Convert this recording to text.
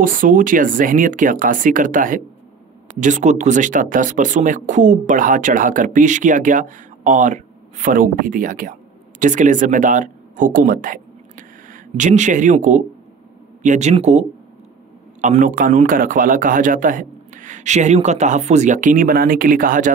सोच या जहनीत की अक्कासी करता है, जिसको गुज़श्ता 10 बरसों में खूब बढ़ा चढ़ा कर पेश किया गया और फ़रोग़ भी दिया गया, जिसके लिए ज़िम्मेदार हुकूमत है। जिन शहरियों को या जिनको अमन कानून का रखवाला कहा जाता है, शहरियों का तहफ़्फ़ुज़ यकीनी बनाने के लिए कहा जाता।